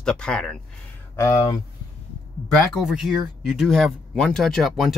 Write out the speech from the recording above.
The pattern. Back over here, you do have one touch up, one